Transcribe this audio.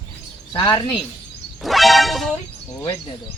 સારની. Sorry. હોવે જ ને તો.